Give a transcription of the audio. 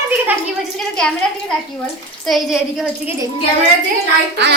দিকে তাকিয়ে বলছিস কেন? ক্যামেরার দিকে তাকিয়ে বল। তো এই যে এদিকে হচ্ছে কি ডেভিল ক্যামেরার দিকে লাইট। আর।